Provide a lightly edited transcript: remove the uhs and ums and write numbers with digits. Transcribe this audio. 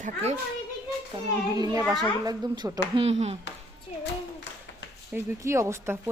থাকে, কারণ বিল্ডিংয়ের বাসাগুলো একদম ছোট। হুম হুম এই কি অবস্থা।